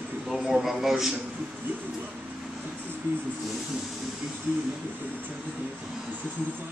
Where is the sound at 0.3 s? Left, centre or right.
Centre.